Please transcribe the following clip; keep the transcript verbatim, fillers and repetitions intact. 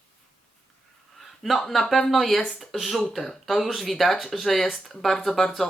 No, na pewno jest żółty. To już widać, że jest bardzo, bardzo